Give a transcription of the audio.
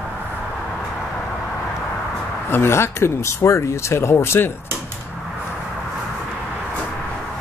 I mean, I couldn't even swear to you it's had a horse in it.